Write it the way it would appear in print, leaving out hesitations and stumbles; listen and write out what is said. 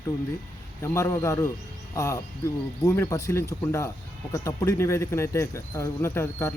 ఉంది. ఎంఆర్ఓ గారు ఆ భూమిని పరిశీలించకుండా ఒక తప్పుడు నివేదికనైతే ఉన్నతాధికారులు.